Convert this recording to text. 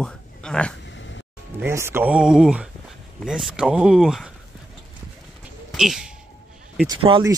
Let's go. Let's go. It's probably